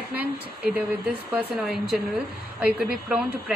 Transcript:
Pregnant either with this person or in general, or you could be prone to